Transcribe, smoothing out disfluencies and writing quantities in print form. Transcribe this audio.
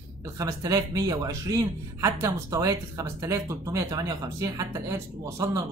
ال 5120 حتى مستويات ال 5358. حتى الآن وصلنا.